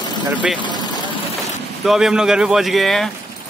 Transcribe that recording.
घर पे। तो अभी हम लोग घर पे पहुंच गए हैं।